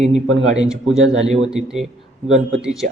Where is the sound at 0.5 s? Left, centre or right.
Centre.